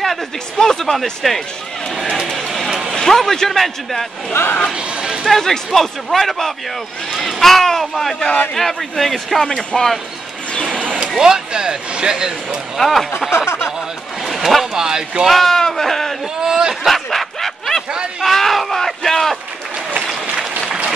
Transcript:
Yeah, there's an explosive on this stage. Probably should have mentioned that. There's an explosive right above you. Oh my god, everything is coming apart. What the shit is going on? Oh my god. Oh my god. Oh man. What? Oh my god.